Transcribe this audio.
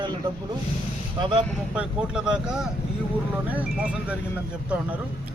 డబ్బులు దాదాపు 30 కోట్ల దాకా ఈ ఊరిలోనే మోసం జరిగిందని చెప్తా ఉన్నారు.